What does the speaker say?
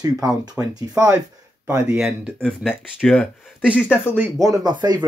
£2.25 by the end of next year. This is definitely one of my favourite